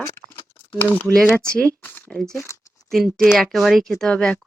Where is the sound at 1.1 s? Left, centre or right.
Centre.